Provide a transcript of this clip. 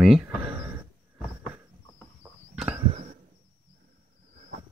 Me.